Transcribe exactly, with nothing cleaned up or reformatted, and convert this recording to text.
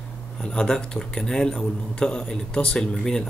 ال adductor canal أو المنطقة اللي بتصل ما بين.